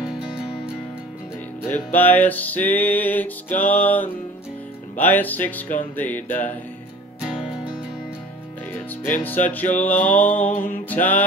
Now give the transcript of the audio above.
They live by a six gun, and by a six gun they die. It's been such a long time.